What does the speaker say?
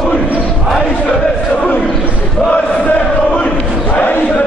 Români, aici vedeți stăpâni! Noi suntem români, aici.